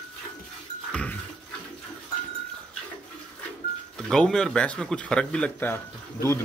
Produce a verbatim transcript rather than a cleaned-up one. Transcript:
तो गऊ में और भैंस में कुछ फर्क भी लगता है आपको दूध?